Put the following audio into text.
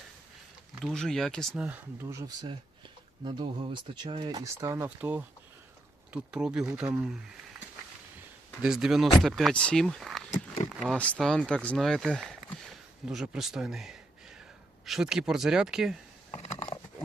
Дуже якісно, дуже все надовго вистачає. І стан авто тут пробігу там десь 95-7, а стан, так знаєте, дуже пристойний. Швидкий порт зарядки.